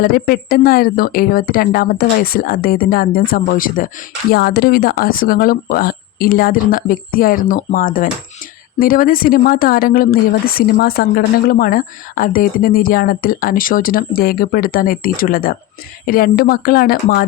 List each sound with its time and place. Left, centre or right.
0.0 s speech: left